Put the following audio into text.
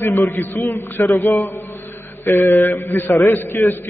Δημιουργηθούν, ξέρω εγώ, δυσαρέσκειες.